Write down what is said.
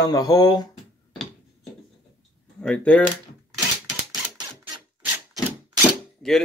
Down the hole right there. Get